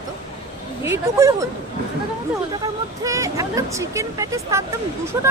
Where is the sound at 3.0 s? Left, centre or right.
Centre.